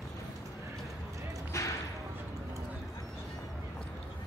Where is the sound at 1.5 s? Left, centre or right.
Left.